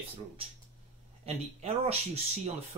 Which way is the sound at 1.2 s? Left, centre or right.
Centre.